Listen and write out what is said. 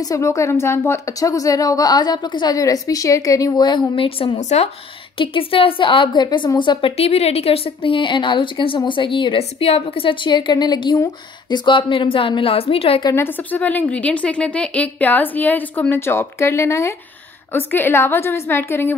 सब लोगों का रमज़ान बहुत अच्छा गुजर रहा होगा। आज आप लोग के साथ जो रेसिपी शेयर कर रही हूँ वो है होममेड समोसा, कि किस तरह से आप घर पे समोसा पट्टी भी रेडी कर सकते हैं एंड आलू चिकन समोसा की ये रेसिपी आप लोग के साथ शेयर करने लगी हूँ, जिसको आपने रमज़ान में लाजमी ट्राई करना है। तो सबसे पहले इंग्रेडिएंट्स देख लेते हैं। एक प्याज लिया है जिसको हमने चॉप्ड कर लेना है। उसके अलावा जो हम इसमें ऐड करेंगे।